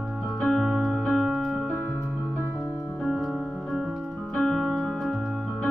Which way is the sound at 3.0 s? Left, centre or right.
Centre.